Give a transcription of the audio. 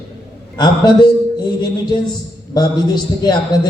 আপনাদের এই রেমিটেন্স বা বিদেশ থেকে আপনাদের।